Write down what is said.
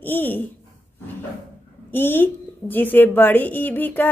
ई। ई जिसे बड़ी ई भी कहा।